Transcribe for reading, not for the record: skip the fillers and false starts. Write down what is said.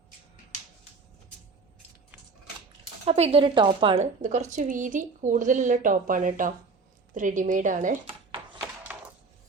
അപ്പോൾ ഇതൊരു ടോപ്പാണ്. ഇത് കുറച്ച് വീതി കൂടുതലുള്ള ടോപ്പാണ് കേട്ടോ. ഇത് റെഡിമെയ്ഡാണ്.